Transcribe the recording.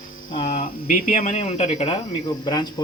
BPM అని ఉంటారు ఇక్కడ మీకు బ్రాంచ్.